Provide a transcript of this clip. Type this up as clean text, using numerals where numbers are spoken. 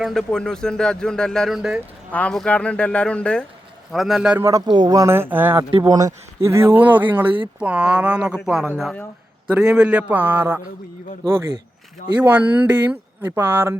ഉണ്ട്, പൊന്നൂസുണ്ട്, അജുണ്ട്, എല്ലാവരും ഉണ്ട്, ആമ്പുക്കാരനുണ്ട്, എല്ലാവരും ഉണ്ട്. നിങ്ങളെന്ന് എല്ലാവരും ഇവിടെ പോവാണ്, അട്ടി പോണ്. ഈ വ്യൂ നോക്കി നിങ്ങൾ, ഈ പാറ എന്നൊക്കെ പറഞ്ഞ ഇത്രയും വലിയ പാറ നോക്കി. ഈ വണ്ടിയും ഈ പാറന്റെ.